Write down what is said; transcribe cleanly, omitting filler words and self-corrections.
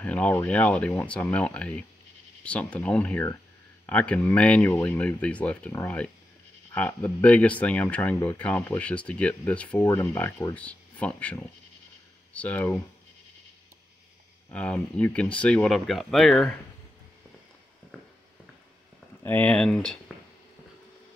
In all reality, once I mount something on here, I can manually move these left and right. The biggest thing I'm trying to accomplish is to get this forward and backwards functional. So you can see what I've got there. And